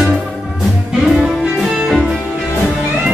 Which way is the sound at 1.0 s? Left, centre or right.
Centre.